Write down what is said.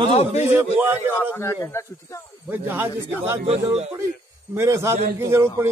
भाई जहाँ जिसके साथ जो जरूरत पड़ी, मेरे साथ इनकी जरूरत पड़ी।